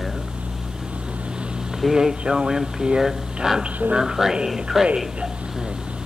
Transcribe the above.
Thoms. Thompson Craig.